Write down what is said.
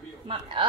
Mặc.